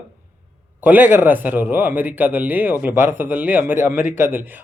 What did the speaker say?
ಕೊಲೆಗಾರರ sir ಅವರು ಅಮೆರಿಕಾದಲ್ಲಿ ಹೋಗಲಿ, ಭಾರತದಲ್ಲಿ, ಅಮೆರಿಕಾದಲ್ಲಿ.